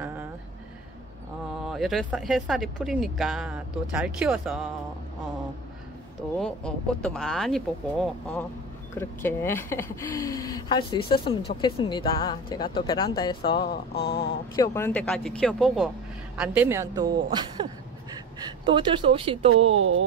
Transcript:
여러 햇살이 풀이니까 또 잘 키워서 또 꽃도 많이 보고 그렇게 할 수 있었으면 좋겠습니다. 제가 또 베란다에서 키워보는 데까지 키워보고 안 되면 또 어쩔 수 없이 또.